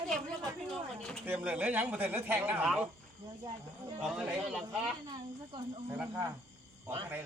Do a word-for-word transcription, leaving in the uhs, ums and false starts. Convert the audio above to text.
เต็มแล้วบอกพี่น้องวันนี้ เต็มเลยแล้วยังบ่เต็มแล้วแทงน้ำ เดี๋ยวยายจะอุ้ม ออกที่ไหน หลังคา ใส่ราคาออกทางไหน